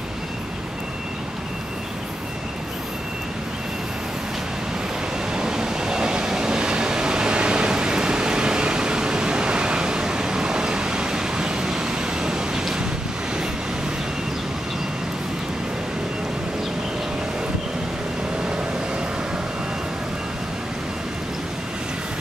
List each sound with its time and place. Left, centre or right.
5.3 s train: centre